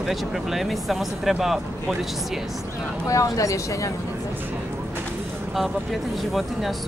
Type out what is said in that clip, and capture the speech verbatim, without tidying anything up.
Veći problemi, samo se treba podići svijest. Koja onda rješenja nudite? A, pa Prijatelji životinja su